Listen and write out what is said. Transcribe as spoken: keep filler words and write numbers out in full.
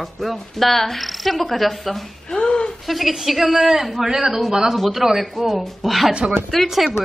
같고요. 나 수영복 가져왔어. 솔직히 지금은 벌레가 너무 많아서 못 들어가겠고, 와, 저걸 뜰채 보여.